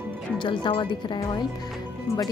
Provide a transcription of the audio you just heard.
जलता हुआ दिख रहा है ऑयल, बट।